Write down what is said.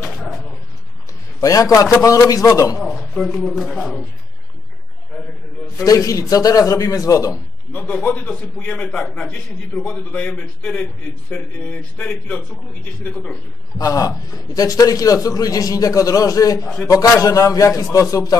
Panie Janku, a co pan robi z wodą? W tej chwili, co teraz robimy z wodą? No do wody dosypujemy tak, na 10 litrów wody dodajemy 4 kg cukru i 10 deko drożdży. Aha. I te 4 kg cukru i 10 deko drożdży pokaże nam, w jaki sposób ta